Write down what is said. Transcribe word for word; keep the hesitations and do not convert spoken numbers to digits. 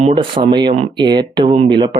നമ്മുടെ സമയം ഏറ്റവും വിലപ്പെട്ട.